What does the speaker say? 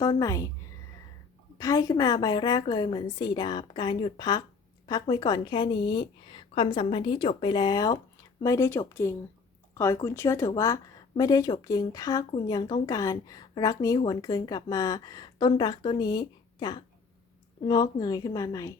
ต้นใหม่ ไพ่ขึ้นมาใบแรกเลยเหมือนสี่ดาบ การหยุดพัก พักไว้ก่อนแค่นี้ ความสัมพันธ์ที่จบไปแล้ว ไม่ได้จบจริง ขอให้คุณเชื่อเถอะว่าไม่ได้จบจริง ถ้าคุณยังต้องการรักนี้หวนคืนกลับมา ต้นรักต้นนี้จะ งอกเงยขึ้นมาใหม่